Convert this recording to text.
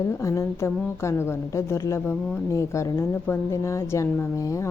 అనంతము, కనుగొనుట దుర్లభము. నీ కరుణను పొందిన జన్మమే.